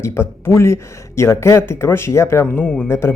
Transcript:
І під пулі, і ракети. Коротше, я прям, ну, не.